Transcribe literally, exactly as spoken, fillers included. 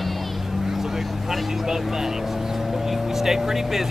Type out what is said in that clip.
So we, we kind of do both things. But we, we stay pretty busy.